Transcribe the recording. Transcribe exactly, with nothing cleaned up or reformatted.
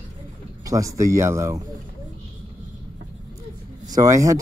plus the yellow. So I had